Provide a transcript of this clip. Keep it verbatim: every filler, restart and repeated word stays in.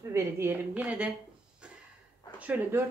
Biberi diyelim. Yine de şöyle dört.